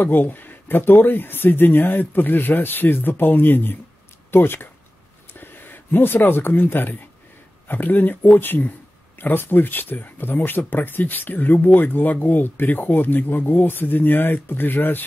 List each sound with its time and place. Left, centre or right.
0.0 s speech: left